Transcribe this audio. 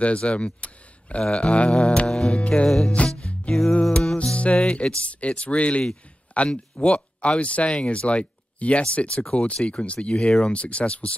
There's I guess you'll say it's really, and what I was saying is like, yes, it's a chord sequence that you hear on successful